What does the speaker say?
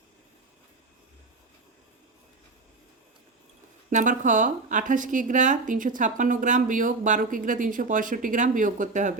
Number খ, 28 কিগ্রা 356 গ্রাম বিয়োগ 12 কিগ্রা 365 গ্রাম বিয়োগ করতে হবে।